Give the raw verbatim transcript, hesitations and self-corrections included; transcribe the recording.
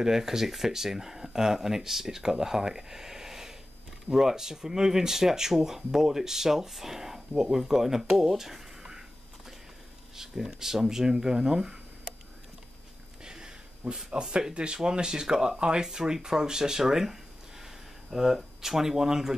There because it fits in uh, and it's it's got the height. Right, so if we move into the actual board itself, what we've got in the board, let's get some zoom going on. We've I've fitted this one. This has got an i three processor in, uh, twenty-one hundred.